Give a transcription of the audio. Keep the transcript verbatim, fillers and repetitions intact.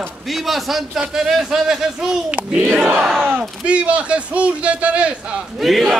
¡Viva Santa Teresa de Jesús! ¡Viva! ¡Viva Jesús de Teresa! ¡Viva!